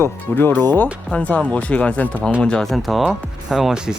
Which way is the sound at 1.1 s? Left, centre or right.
Centre.